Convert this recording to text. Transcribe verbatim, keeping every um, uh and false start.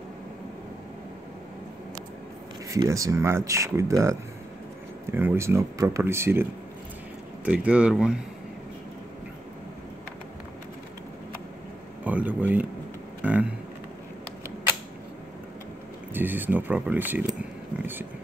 If it doesn't match with that, the memory is not properly seated. Take the other one all the way, and this is not properly seated. Let me see.